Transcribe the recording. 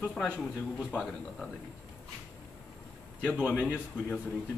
Prašymus, jeigu bus pagrindo tą daryti. Tie duomenys, kurie surinkti.